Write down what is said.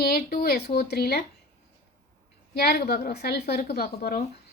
Na2SO3ல யாருக்கு பார்க்குறோம்? சல்ஃபருக்கு பார்க்க போகிறோம்.